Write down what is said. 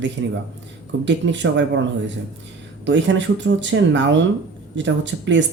দেখে নিবা, খুব টেকনিক সহকারে পড়ানো হয়েছে। তো এখানে সূত্র হচ্ছে নাউন যেটা হচ্ছে প্লেস।